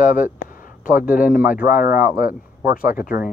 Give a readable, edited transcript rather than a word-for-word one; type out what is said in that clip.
Of it, plugged it into my dryer outlet, works like a dream.